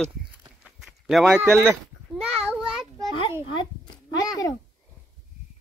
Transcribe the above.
લે વાય તેલ લે. ના, હું હાથ કરો.